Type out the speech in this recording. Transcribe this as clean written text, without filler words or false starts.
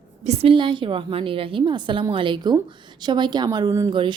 বিসমিল্লাহির রহমানির রাহিম। আসসালামু আলাইকুম। সবাইকে আমার উনুন ঘরে।